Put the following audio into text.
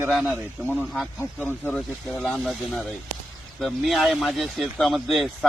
राहणार आहे, तर म्हणून हा खास करून सर्व शेतकऱ्याला अंदाज देणार आहे. तर मी आहे माझ्या शेतामध्ये.